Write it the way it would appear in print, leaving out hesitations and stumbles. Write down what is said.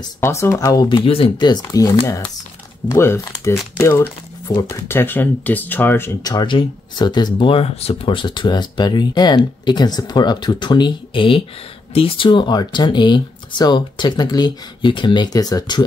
Also, I will be using this BMS with this build for protection, discharge, and charging. So this board supports a 2S battery and it can support up to 20A. These two are 10A, so technically you can make this a 2S.